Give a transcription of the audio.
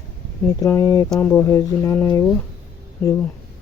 મિત્રો, અહીંયા એક આંબો છે હજી નાનો એવો, જુઓ.